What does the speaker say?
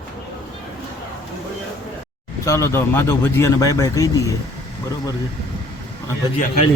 ચાલો તો Madhav ભજીયાને bye bye કહી દઈએ, બરોબર છે? આ ભજીયા ખાઈ.